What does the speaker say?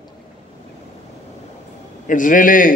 It's really